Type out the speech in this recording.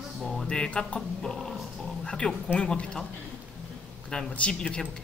뭐 내 학교 공용 컴퓨터, 그 다음에 뭐 집 이렇게 해볼게요.